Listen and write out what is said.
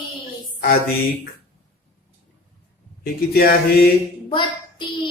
अधिक हे किती आहे? 32.